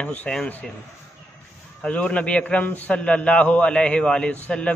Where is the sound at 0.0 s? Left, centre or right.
Left.